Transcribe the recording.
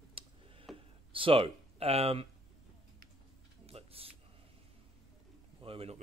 So, why are we not